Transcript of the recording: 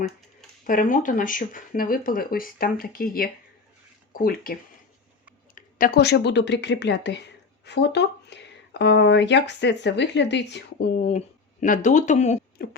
Перемотано, щоб не випали, ось там такі є кульки. Також я буду прикріпляти фото, як все це виглядить у надутому.